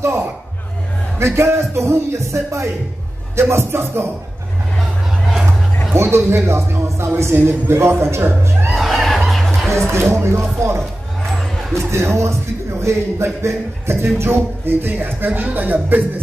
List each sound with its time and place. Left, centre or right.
0.0 s speech: right
5.9 s speech: right
8.6 s music: centre
9.9 s speech: right
11.9 s speech: right